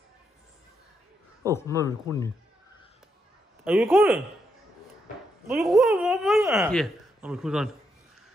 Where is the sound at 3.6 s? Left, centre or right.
Centre.